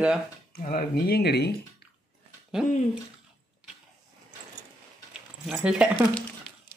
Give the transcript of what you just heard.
நல்லா நீ எங்கடி? நல்ல.